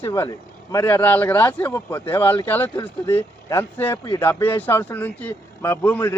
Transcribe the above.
ఇవ్వాలి. మరి వాళ్ళకి రాసి ఇవ్వకపోతే వాళ్ళకి ఎలా తెలుస్తుంది? ఎంతసేపు ఈ 75 సంవత్సరాల నుంచి మా భూములు.